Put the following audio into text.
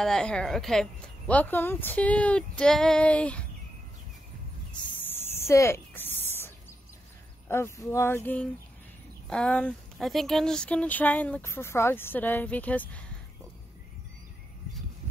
That hair. Okay, welcome to day 6 of vlogging. I think I'm just gonna try and look for frogs today because